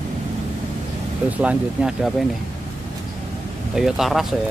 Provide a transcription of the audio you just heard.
Terus selanjutnya ada apa ini? Toyota Rush ya.